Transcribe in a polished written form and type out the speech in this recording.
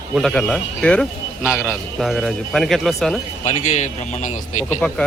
గుంటకర్ల. పేరు? నాగరాజు. నాగరాజు. పనికి ఎట్లా వస్తాను? పనికి బ్రహ్మాండంగా వస్తాయి. ఒక పక్క.